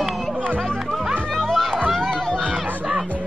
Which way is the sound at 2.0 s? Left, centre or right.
Centre.